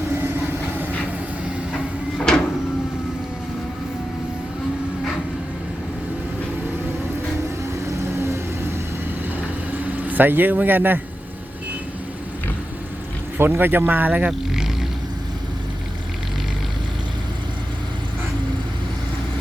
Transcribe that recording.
ใส่เยอะเหมือนกันนะ ฝนก็จะมาแล้วครับ